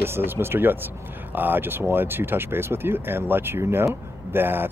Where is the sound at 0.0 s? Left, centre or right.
Right.